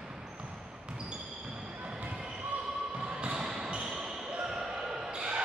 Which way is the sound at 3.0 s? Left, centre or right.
Right.